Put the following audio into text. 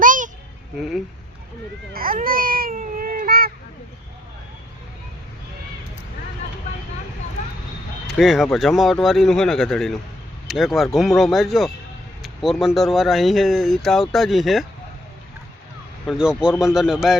હમ. હે હા, પણ જમાવટ વાળીનું છે ને ગધેડીનું. એકવાર ઘુમરો મારજો. પોરબંદર વાળા અહીં હે, એ તો આવતા જ હે, પણ જો પોરબંદરને બહાર.